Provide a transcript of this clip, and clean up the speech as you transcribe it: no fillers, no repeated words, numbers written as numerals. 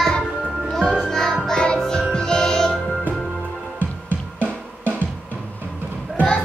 Нужно потеплей.